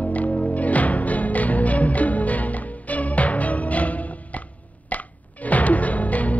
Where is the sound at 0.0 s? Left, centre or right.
Left.